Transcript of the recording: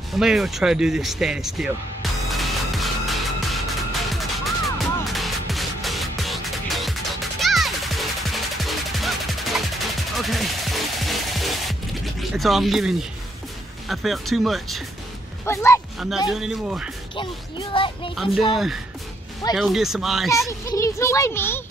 I may try to do this standing still. Okay. That's all I'm giving you. I felt too much. But I'm not doing anymore. Can you let me? I'm done. Go get some ice. Daddy, can you teach me?